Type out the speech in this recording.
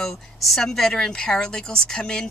Some veteran paralegals come in.